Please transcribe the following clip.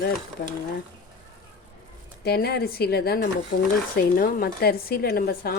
இருக்குது பாருங்கள். தென்னை அரிசியில் தான் நம்ம பொங்கல் செய்யணும். மற்ற அரிசியில் நம்ம.